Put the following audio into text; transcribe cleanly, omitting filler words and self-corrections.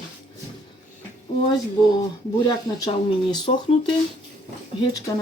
Ось, бо буряк почав мені сохнути. Гичка.